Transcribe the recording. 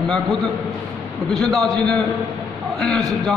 मैं खुद बिशन दास जी ने।